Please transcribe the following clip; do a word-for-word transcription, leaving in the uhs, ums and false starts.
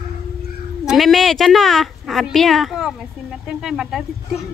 Mẹ mẹ cho nó à bia. Mẹ xin mẹ tên tay mà đã.